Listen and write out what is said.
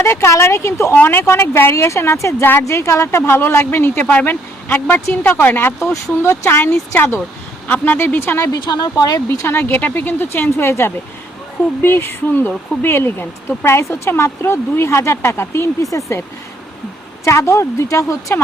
আমাদের কালারে কিন্তু অনেক অনেক ভ্যারিয়েশন আছে, যার যেই কালারটা ভালো লাগবে নিতে পারবেন। একবার চিন্তা করেন, এত সুন্দর চাইনিজ চাদর আপনাদের বিছানায় বিছানোর পরে বিছানার গেটআপই কিন্তু চেঞ্জ হয়ে যাবে। খুবই সুন্দর, খুবই এলিগেন্ট। তো প্রাইস হচ্ছে মাত্র 2000 টাকা, 3 পিসের সেট। চাদর দুইটা হচ্ছে।